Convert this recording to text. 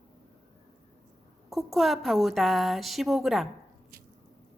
코코아 파우더 15g.